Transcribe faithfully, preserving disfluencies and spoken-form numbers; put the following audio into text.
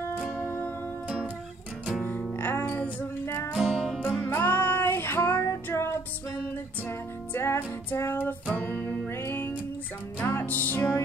As of now, but my heart drops when the te- te- telephone rings. I'm not sure.